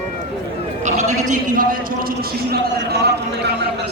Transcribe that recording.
আমরা দেখেছি কিভাবে ছোট ছোট শিশুরা তাদের বাবার জন্য কান্না।